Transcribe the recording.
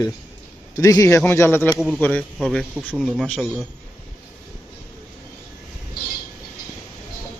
তো দেখি এখনো যে আল্লাহ তাআলা কবুল করে হবে। খুব সুন্দর মাশাআল্লাহ।